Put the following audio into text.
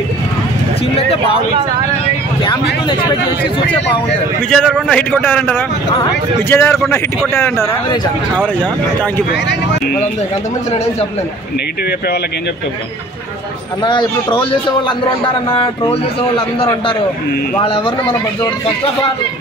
Cinema అయితే బాగుంది. ఫ్యామిలీతో ఎక్స్పెక్ట్ చేసి చూస్తే బాగుంటుంది. Vijay Devarakonda hit కొట్టారంటారా? Vijay Devarakonda hit కొట్టారంటారా? యావరేజా? Thank you bro. అంతే, అంతకుమించి నేనేం చెప్పలేను. నెగిటివ్ చెప్పే వాళ్ళకి ఏం చెప్తావు బ్రో? అన్న, ఇప్పుడు ట్రోల్ చేసే వాళ్ళు అందరూ ఉంటారన్న, ట్రోల్ చేసే వాళ్ళు అందరూ ఉంటారు. వాళ్ళు ఎవరిని మనం పట్టుకోకూడదు. First of all.